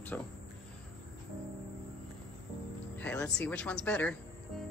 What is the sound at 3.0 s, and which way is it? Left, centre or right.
Speech, centre.